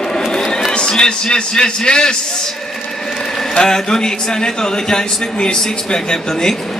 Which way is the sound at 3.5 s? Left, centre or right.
Centre.